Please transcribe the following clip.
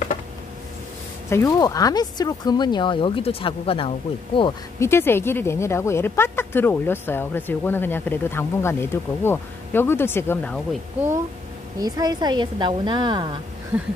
자, 요 아메스트로 금은요, 여기도 자구가 나오고 있고 밑에서 애기를 내느라고 얘를 빠딱 들어 올렸어요. 그래서 요거는 그냥 그래도 당분간 내둘 거고, 여기도 지금 나오고 있고, 이 사이사이에서 나오나.